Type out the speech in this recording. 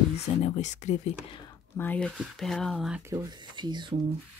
Né? Eu vou escrever maio aqui, pera lá que eu fiz um.